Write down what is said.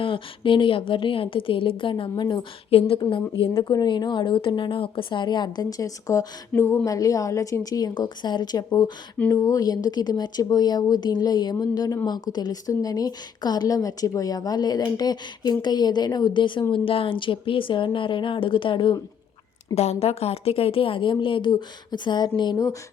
నేను ఎవరిని అంత తేలిగ్గా నమ్మను. ఎందుకు నేను అడుగుతున్నానో ఒక్కసారి అర్థం చేసుకో. నువ్వు మళ్ళీ ఆలోచించి ఇంకొకసారి చెప్పు. నువ్వు ఎందుకు ఇది మర్చిపోయావు? దీనిలో ఏముందో మాకు తెలుస్తుందని కారులో మర్చిపోయావా, లేదంటే ఇంకా ఏదైనా ఉద్దేశం ఉందా అని చెప్పి శివనారాయణ అడుగుతాడు. దాంతో కార్తీక్ అయితే అదేం లేదు సార్, నేను.